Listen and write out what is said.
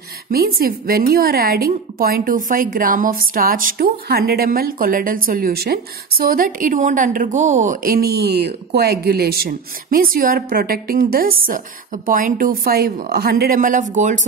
Means if when you are adding 0.25 gram of starch to 100 ml colloidal solution, so that it won't undergo any coagulation. Means you are protecting this 0.25 100 ml of gold.